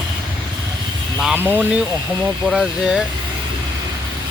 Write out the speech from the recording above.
নামনি অসমৰ পৰা যে।